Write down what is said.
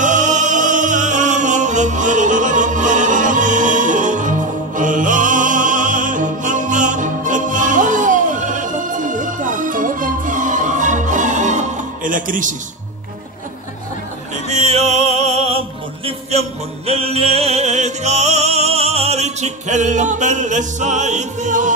È la crisis. Liviamo, liviamo nelle lieti calici che la bellezza in fiore.